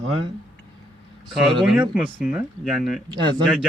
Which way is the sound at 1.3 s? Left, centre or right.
Centre.